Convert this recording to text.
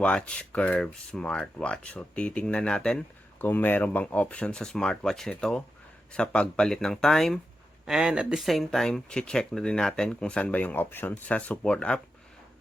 Watch Curve Smartwatch. So titingnan natin kung meron bang option sa smartwatch nito sa pagpalit ng time, and at the same time, check na din natin kung saan ba yung option sa support app.